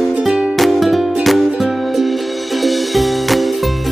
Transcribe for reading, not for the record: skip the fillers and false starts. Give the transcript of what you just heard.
(no speech)